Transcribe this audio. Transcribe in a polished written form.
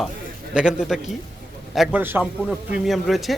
দেখেন তো এটা কি, একবারে সম্পূর্ণ প্রিমিয়াম রয়েছে।